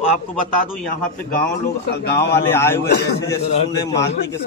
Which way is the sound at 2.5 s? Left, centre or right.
Centre.